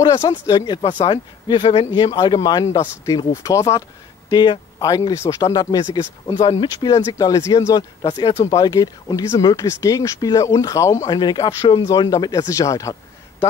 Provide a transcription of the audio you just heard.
Oder sonst irgendetwas sein. Wir verwenden hier im Allgemeinen den Ruf Torwart, der eigentlich so standardmäßig ist und seinen Mitspielern signalisieren soll, dass er zum Ball geht und diese möglichst Gegenspieler und Raum ein wenig abschirmen sollen, damit er Sicherheit hat.